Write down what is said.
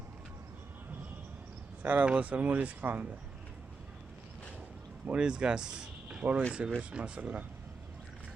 সারা বছর মরিচ খাওয়ানো যায়। মরিচ গাছ বড় হয়েছে বেশ মাশাআল্লাহ।